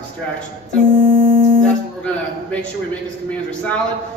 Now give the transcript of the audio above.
Distraction. So that's what we're going to make sure we make his commands are solid.